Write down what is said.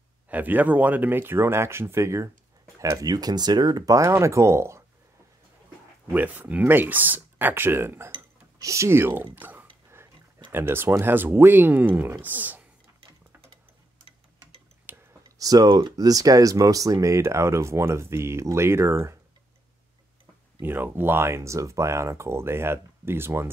Have you ever wanted to make your own action figure? Have you considered Bionicle? With mace, action, shield, and this one has wings. So this guy is mostly made out of one of the later, lines of Bionicle. They had these ones.